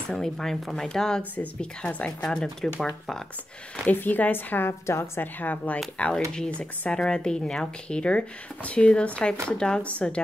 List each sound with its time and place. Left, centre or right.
0.1 s speech: centre
1.6 s speech: left
2.2 s speech: centre
3.8 s speech: left
4.6 s a woman's voice: left
5.2 s speech: left
5.9 s speech: left